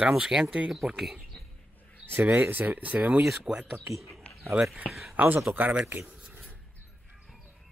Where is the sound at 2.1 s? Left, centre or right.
Right.